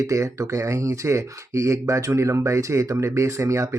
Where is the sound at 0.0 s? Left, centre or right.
Right.